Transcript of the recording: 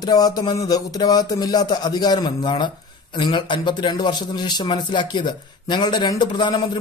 ഉത്തരവാദിത്തം എന്നത് ഉത്തരവാദിത്തമില്ലാത്ത അധികാരമെന്നതാണ്. നിങ്ങൾ 52 വർഷത്തിനു ശേഷം മനസ്സിലാക്കിയത് ഞങ്ങളുടെ രണ്ട് പ്രധാനമന്ത്രി.